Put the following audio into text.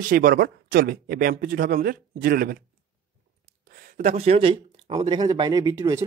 সেই বরাবর চলবে এবং অ্যাম্পলিটিউড হবে আমাদের 0 লেভেল। তো দেখো সেই অনুযায়ী আমাদের এখানে যে বাইনারি বিটটি রয়েছে।